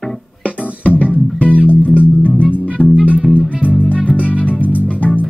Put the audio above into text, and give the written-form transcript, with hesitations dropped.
(no speech)